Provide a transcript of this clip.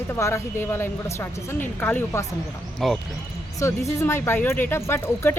అయితే వారాహి దేవాలయం కూడా స్టార్ట్ చేశాను నేను, కాళీ ఉపాసన కూడా. Okay. So this is my biodata, but ఒకటే.